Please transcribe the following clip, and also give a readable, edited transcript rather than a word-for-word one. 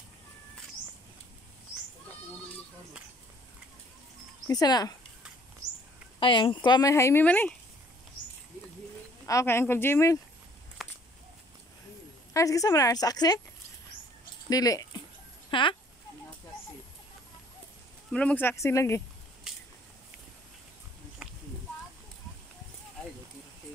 Bisa na. Ay, ang kuha may Jaime man eh. Ah, okay, Uncle Jimmy. Ars, kisa man Ars? Aksi? Dili. Ha? Mula magsaksi lagi.